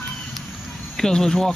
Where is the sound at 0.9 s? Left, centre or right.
Centre.